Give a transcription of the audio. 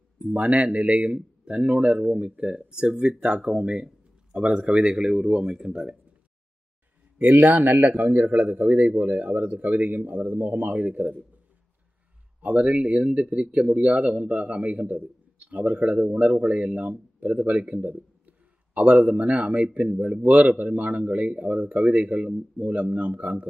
மனநிலையும் தன்னுணர்வு மிக்க செவ்வித்தாக்கமுமே அவரது கவிதைகளை உருவமைக்கின்றன. எல்லா நல்ல கவிஞர்களது கவிதை போல அவரது கவிதையும் அவரது முகமாக இருக்கிறது. அவரில் இருந்து பிரிக்க முடியாத ஒன்றாக அமைகின்றது. அவர்களது உணர்வுகளை எல்லாம் பிரதிபலிக்கின்றது. அவரது மன அமைப்பின் வெவ்வேறு பரிமாணங்களை அவரது கவிதைகள் மூலம் நாம் காண்கிறோம்.